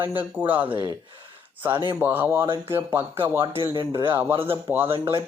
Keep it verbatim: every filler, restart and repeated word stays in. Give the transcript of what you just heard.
வணங்கக்கூடாது. சனி பகவானுக்கு பக்கவாட்டில் நின்று அவரது பாதங்களை.